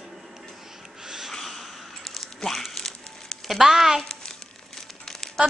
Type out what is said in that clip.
Blah. Say bye.